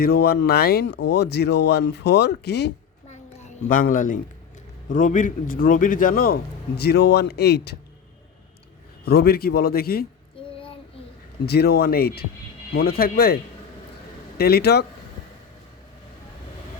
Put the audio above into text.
019 ও 014 কি? বাংলা লিঙ্ক। রবির জানো? 018। রবির কি বলো দেখি? 018। মনে থাকবে? টেলিটক?